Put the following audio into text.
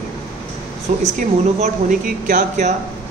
सो इसके मोनोकॉट होने के क्या क्या